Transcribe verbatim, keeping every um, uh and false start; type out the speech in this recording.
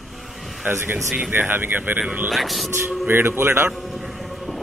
As you can see, they're having a very relaxed way to pull it out.